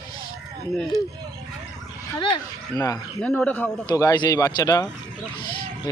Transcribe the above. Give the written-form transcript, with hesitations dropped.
না। না, ওটা খাও, ওটা। তো গাইস, এই বাচ্চাটা।